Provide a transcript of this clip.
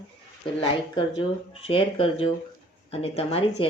તો લાઈક કરજો, શેર કરજો અને તમારી.